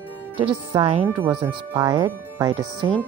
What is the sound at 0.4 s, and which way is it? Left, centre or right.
Speech, right.